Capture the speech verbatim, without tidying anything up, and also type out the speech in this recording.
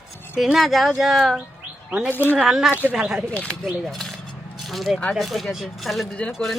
তুই না যাও যাও, অনেকগুলো রান্না আছে, বেলা হয়ে গেছে, চলে যাও। আমরা আচ্ছা ঠিক আছে, তাহলে দুজনে করে।